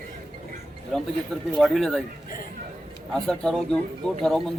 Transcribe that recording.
ग्रामपंचायततर्फे वाढविले जाईल असा ठराव घेऊन तो ठराव मंजूर.